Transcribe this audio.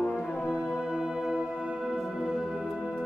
(no speech)